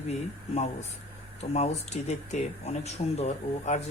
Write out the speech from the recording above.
Mouse. তো মাউসটি দেখতে অনেক সুন্দর ও।